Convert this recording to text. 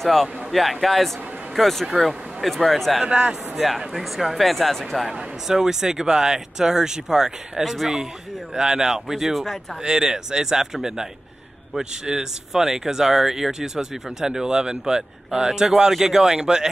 So yeah, guys, Coaster Crew, it's where it's at. The best. Yeah. Thanks, guys. Fantastic time. So we say goodbye to Hersheypark as we... I know, we do. It is. It's after midnight, which is funny because our ERT is supposed to be from 10 to 11, but it took a while to get going. But